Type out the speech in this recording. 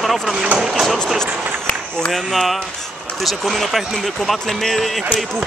Bara áfram, við erum með mikið sjálfstraust og hérna þeir sem komu inn á bekknum, þeir komu allir með eitthvað í.